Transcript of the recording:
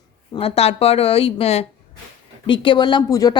তারপর ওই রিককে বললাম পুজোটা।